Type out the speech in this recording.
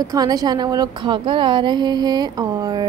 खाना शाना वो लोग खा कर आ रहे हैं और।